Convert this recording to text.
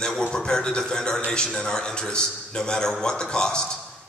That we're prepared to defend our nation and our interests, no matter what the cost.